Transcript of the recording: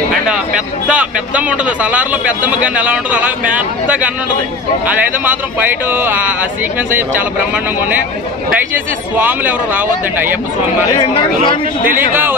And పెద్దమ్మ ఉంటుంది సలార్లో, పెద్దమ్మ గన్ ఎలా ఉంటుందో అలాగే పెద్ద గన్ ఉంటుంది. అదైతే మాత్రం ఫైట్ ఆ సీక్వెన్స్ అయితే చాలా బ్రహ్మాండంగా ఉన్నాయి. దయచేసి స్వాములు ఎవరు రావద్దండి, అయ్యప్ప స్వామి తెలియక.